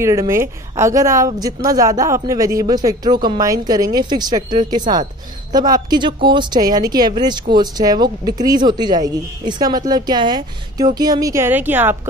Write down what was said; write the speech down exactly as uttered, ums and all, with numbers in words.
Period में अगर आप जितना ज़्यादा अपने वेरिएबल फैक्टर को कंबाइन करेंगे फिक्स्ड फैक्टर के साथ, तब आपकी जो कॉस्ट है, यानी कि एवरेज कॉस्ट है, वो डिक्रीज होती जाएगी। इसका मतलब क्या है? क्योंकि हम ये कह रहे हैं कि आपका।